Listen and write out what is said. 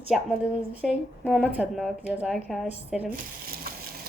Hiç yapmadığımız bir şey. Mama tadına bakacağız arkadaşlarım.